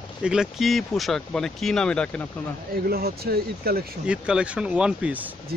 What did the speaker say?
এগুলা কি পোশাক, মানে কি নামে ডাকেন আপনারা? এগুলো হচ্ছে Eid collection. Eid collection one piece.